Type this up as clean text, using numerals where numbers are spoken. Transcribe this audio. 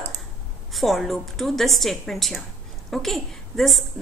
for loop, to this statement here. Okay, this